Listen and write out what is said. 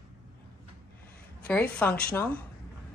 Very functional.